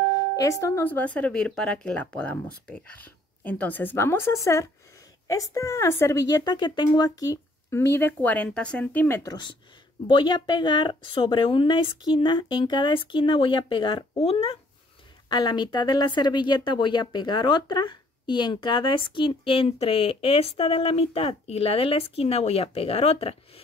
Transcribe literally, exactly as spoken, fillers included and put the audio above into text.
Esto nos va a servir para que la podamos pegar. Entonces vamos a hacer esta servilleta que tengo aquí, mide cuarenta centímetros. Voy a pegar sobre una esquina, en cada esquina voy a pegar una, a la mitad de la servilleta voy a pegar otra y en cada esquina, entre esta de la mitad y la de la esquina voy a pegar otra.